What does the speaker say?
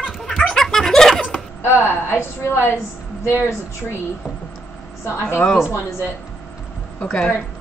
I just realized there's a tree. So I think this one is it. Okay.